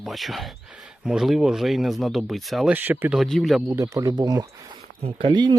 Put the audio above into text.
Бачу. Можливо, вже й не знадобиться. Але ще підгодівля буде по-любому калійний.